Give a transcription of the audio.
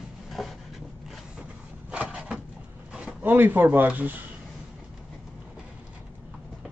Only 4 boxes.